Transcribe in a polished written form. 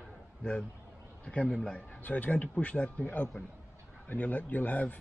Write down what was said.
The cambium layer. So it's going to push that thing open, and you'll have